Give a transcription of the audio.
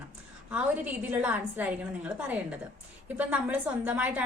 ആ ഒരു രീതിയിലുള്ള ആൻസർ ആയിരിക്കണം നിങ്ങൾ പറയേണ്ടത്. ഇപ്പം നമ്മൾ സ്വന്തമായിട്ടാണ്.